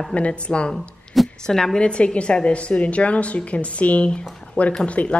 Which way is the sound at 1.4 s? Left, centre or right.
Centre.